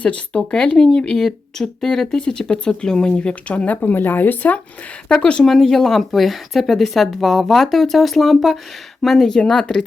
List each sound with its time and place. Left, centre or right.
0.0 s speech: left
0.5 s speech: centre
2.1 s speech: left
3.7 s speech: left
4.0 s speech: left
5.0 s speech: left
5.5 s speech: centre
9.4 s speech: left